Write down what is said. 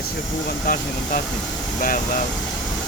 Ще був вантажний БЛЛ.